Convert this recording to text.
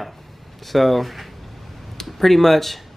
So pretty much.